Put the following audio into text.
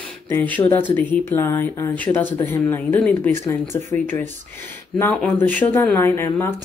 then shoulder to the hip line, and shoulder to the hemline. You don't need waistline, it's a free dress. Now on the shoulder line, I marked